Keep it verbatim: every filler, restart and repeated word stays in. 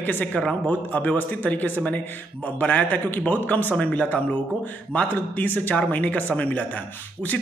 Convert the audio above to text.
से कर रहा हूँ, बहुत अव्यवस्थित तरीके से मैंने बनाया था क्योंकि बहुत कम समय मिला था हम लोगों को, मात्र तीन से चार महीने का समय मिला था। उसी।